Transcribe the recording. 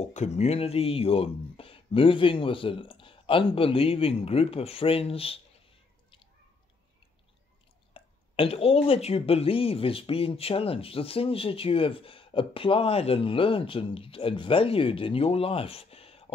Community, you're moving with an unbelieving group of friends, and all that you believe is being challenged. The things that you have applied and learnt and valued in your life